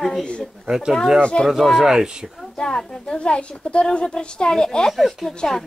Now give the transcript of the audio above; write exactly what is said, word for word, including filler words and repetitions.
Она Это для уже продолжающих. Для, да, продолжающих, которые уже прочитали эту сначала.